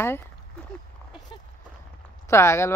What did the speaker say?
है पागल।